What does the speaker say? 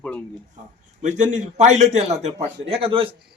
पळून गेले. म्हणजे त्यांनी पाहिलं त्याला त्या पाटल्या एखाद्या वेळेस.